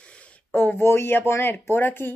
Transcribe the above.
Os voy a poner por aquí.